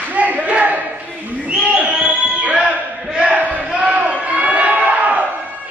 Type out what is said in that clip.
Yeah!